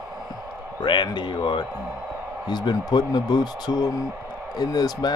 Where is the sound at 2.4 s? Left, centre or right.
Left.